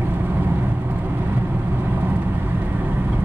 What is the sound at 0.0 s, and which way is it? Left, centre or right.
Vehicle, right.